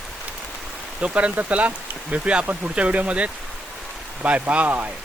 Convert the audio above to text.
तोपर्यंत चला, भेटूया आपण पुढच्या व्हिडिओमध्ये. Bye bye.